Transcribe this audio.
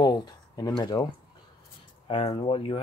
Bolt in the middle, and what you